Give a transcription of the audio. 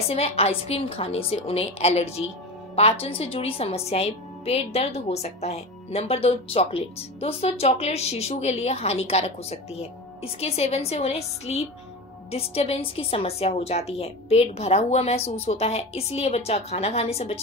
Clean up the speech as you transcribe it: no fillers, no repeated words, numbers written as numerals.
ऐसे में आइसक्रीम खाने से उन्हें एलर्जी, पाचन से जुड़ी समस्याएं, पेट दर्द हो सकता है। Number 2, chocolates. दोस्तों, चॉकलेट शिशु के लिए हानिकारक हो सकती है। इसके सेवन से उन्हें स्लीप डिस्टर्बेंस की समस्या हो जाती है, पेट भरा हुआ महसूस होता है, इसलिए बच्चा खाना खाने से बच।